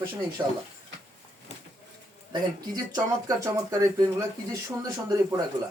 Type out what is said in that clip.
Fashion ইনশাআল্লাহ। দেখেন কি যে চমৎকার চমৎকার এই প্রিন্টগুলো, কি যে সুন্দর সুন্দর এই প্রোডাক্টগুলো।